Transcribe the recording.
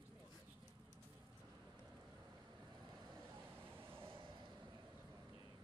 (no speech)